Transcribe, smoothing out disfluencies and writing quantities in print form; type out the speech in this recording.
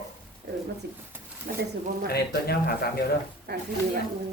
เออ มันจะสิบ่มา อันนี้ต้นยาวหาสามเดียวเด้อ ตั้งที่นี่ไว้